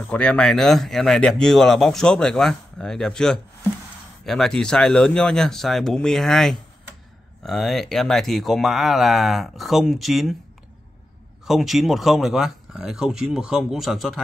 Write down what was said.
Còn em này nữa, em này đẹp như gọi là bóc xốp này các bác. Đấy, đẹp chưa? Em này thì size lớn nhá nhá, size 42. Đấy, em này thì có mã là 09 0910 này các bác. Đấy, 0910 cũng sản xuất.